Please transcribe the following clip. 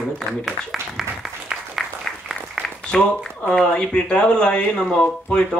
வந்து கமிட் ஆச்சு. ஸோ இப்படி ட்ராவல் ஆகி நம்ம போயிட்டோம்.